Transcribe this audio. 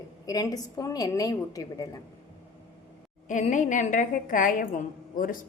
2 spoon எண்ணெய் ஊற்றிவிடலாம். எண்ணெய் நன்றாக காயவும் 1.